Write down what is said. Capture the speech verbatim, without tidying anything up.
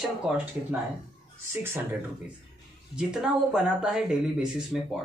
Cost कितना है? Six hundred rupees. जितना वो बनाता है डेली बेसिस में पॉट।